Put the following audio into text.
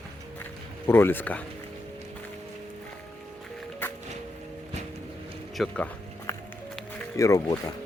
Проліска. Чітка. І робота.